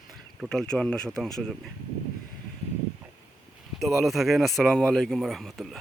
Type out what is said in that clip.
Total 54% জমি। তো ভালো থাকেন, আসসালামু আলাইকুম রহমতুল্লাহ।